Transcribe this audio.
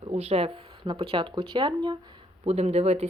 Уже на початку червня будемо дивитися.